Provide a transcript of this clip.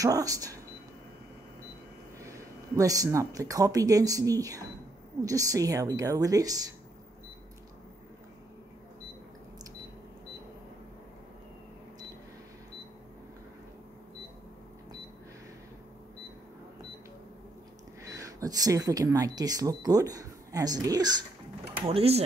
Contrast. Lessen up the copy density. We'll just see how we go with this. Let's see if we can make this look good as it is. What is it?